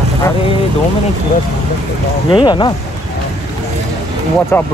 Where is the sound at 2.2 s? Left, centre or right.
Centre.